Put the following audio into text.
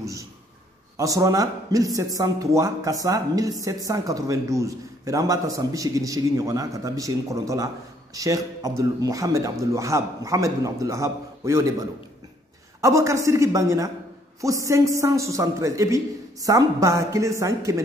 A sɔrɔna 1703 ka sa 1792. Fɛrɛ an b'a ta san 88 ɲɔgɔn na ka taa 89 la. Sheikh Abdul Muhammad Abdul Wahab, Muhammad bin Abdul Wahab, o y'o de balo. Abubakar Sidiki bangena fo 573, et puis san 1000 san 100.